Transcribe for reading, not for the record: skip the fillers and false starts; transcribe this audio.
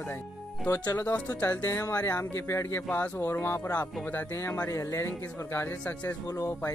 बताएंगे। तो चलो दोस्तों चलते हैं हमारे आम के पेड़ के पास और वहां पर आपको बताते हैं हमारी लेयरिंग किस प्रकार से सक्सेसफुल हो पाई।